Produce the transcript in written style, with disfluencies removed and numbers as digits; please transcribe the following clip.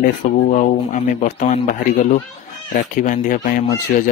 ସବୁ। ଆଉ ଆମେ ବର୍ତ୍ତମାନ ବାହାରି ଗଲୁ ରାକ୍ଷୀ ବାନ୍ଧିବା ପାଇଁ ଆମ ଝିଅ।